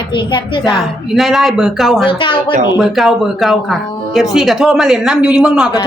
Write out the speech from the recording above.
เจ๊แคทคือ จ้ะ อยู่ในไลน์เบอร์เก่าค่ะ เบอร์เก่าบ่นี่ เบอร์เก่า เบอร์เก่าค่ะ อ๋อ เอฟซีก็โทรมาเล่นนำอยู่ อยู่เมืองนอกก็โท